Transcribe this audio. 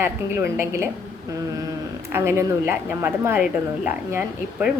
ആർക്കെങ്കിലും ഉണ്ടെങ്കിൽ അങ്ങനെയൊന്നുമില്ല, ഞാൻ മതം മാറിയിട്ടൊന്നുമില്ല. ഞാൻ ഇപ്പോഴും.